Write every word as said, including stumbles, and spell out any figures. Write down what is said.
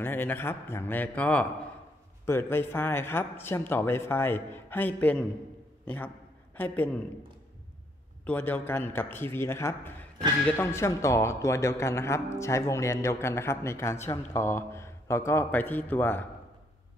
แรกเลยนะครับ อย่างแรกก็ เปิด Wi-Fi ครับ เชื่อมต่อ Wi-Fi ให้เป็น นี่ครับ ให้เป็น ตัวเดียวกันกับทีวีนะครับ ทีวีก็ต้องเชื่อมต่อตัวเดียวกันนะครับ ใช้วงแลนเดียวกันนะครับ ในการเชื่อมต่อ เราก็ไปที่ตัว